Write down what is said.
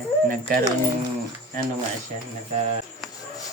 Nagkaroon, ano nga siya, naka.